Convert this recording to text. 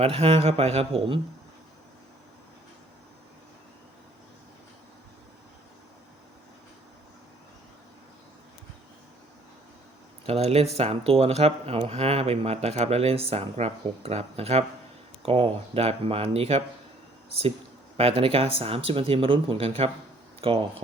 มัด 5 เข้าไปครับผม ถ้าเราเล่น 3 ตัวนะครับ เอา 5 ไปมัดนะครับ แล้วเล่น 3 กลับ 6 กลับนะครับ ก็ได้ประมาณนี้ครับ 18:30 นาทีมาลุ้นผลกันครับ ก็ขอ